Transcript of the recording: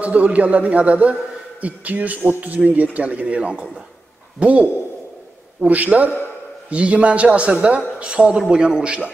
O'lganlarning adadi 230 mingga yetganligini e'lon qildi. Bu urushlar 20-asrda sodir bo'lgan urushlar.